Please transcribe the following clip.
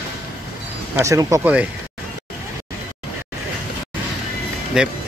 hacer un poco de